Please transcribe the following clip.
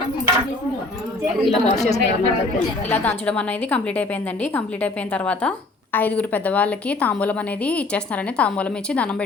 ఇలా వాష్ చేసుకోవాలి. ఇలా దంచడం అనేది కంప్లీట్ అయిపోయిందండి. కంప్లీట్ అయిపోయిన తర్వాత ఐదుగురు పెద్దవాళ్ళకి తాంబూలం అనేది ఇచ్చేస్తున్నారండి. తాంబూలం ఇచ్చి దండం.